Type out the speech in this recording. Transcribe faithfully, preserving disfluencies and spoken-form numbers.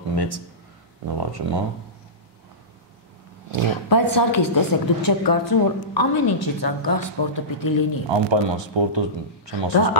Մեծ նվաճում է։ Բայց Սարգիս, տեսեք, դուք չեք կարծում, որ ամեն ինչից անկախ սպորտը պիտի լինի։ Անպայման սպորտը, չեմ ասում։ Դա